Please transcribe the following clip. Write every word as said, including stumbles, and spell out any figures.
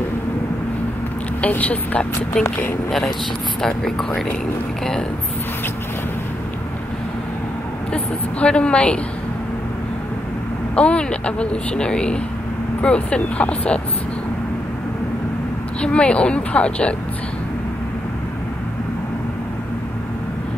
I just got to thinking that I should start recording because this is part of my own evolutionary growth and process. I have my own project.